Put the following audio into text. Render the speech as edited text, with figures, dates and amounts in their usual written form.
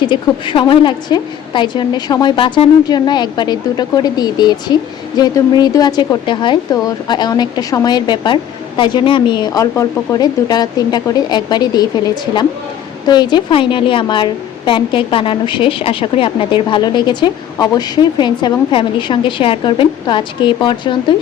যে খুব সময় লাগছে, তাই জন্য সময় বাঁচানোর জন্য একবারে দুটো করে দিয়ে দিয়েছি। যেহেতু মৃদু আঁচে করতে হয় তো অনেকটা সময়ের ব্যাপার, তাই জন্য আমি অল্প অল্প করে দুটা তিনটা করে একবারই দিয়ে ফেলেছিলাম। তো এই যে ফাইনালি আমার প্যানকেক বানানো শেষ। আশা করি আপনাদের ভালো লেগেছে। অবশ্যই ফ্রেন্ডস এবং ফ্যামিলির সঙ্গে শেয়ার করবেন। তো আজকে এই পর্যন্তই।